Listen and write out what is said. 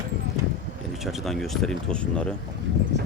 Geniş açıdan göstereyim tosunları.